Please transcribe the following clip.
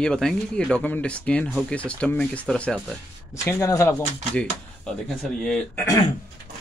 ये बताएंगे कि ये डॉक्यूमेंट स्कैन होके सिस्टम में किस तरह से आता है? स्कैन करना सर आपको। जी। देखें सर, ये।